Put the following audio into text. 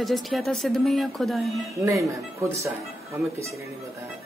Suggest किया था सिद्ध में या खुद आए हैं? नहीं मैम, खुद से आए, हमें किसी ने नहीं बताया।